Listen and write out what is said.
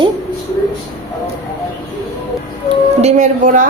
ডিমের বড়া।